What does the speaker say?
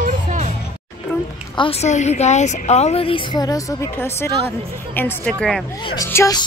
Also, you guys, all of these photos will be posted on Instagram. Shush!